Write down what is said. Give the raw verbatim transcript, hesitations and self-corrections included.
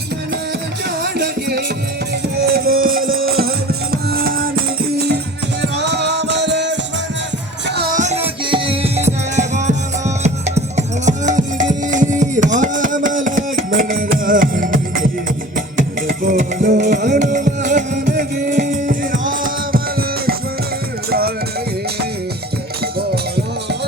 Janaki, Jai Bolo Hanuman ki. Ram Lakshman Janaki, Jai Bolo Hanuman ki. Ram Lakshman Janaki, Jai Bolo Hanuman ki. Ram Lakshman Janaki, Jai Bolo.